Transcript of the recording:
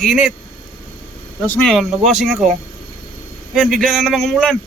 Init. Tapos ngayon, nagwashing ako. Ayan, bigla na namang umulan.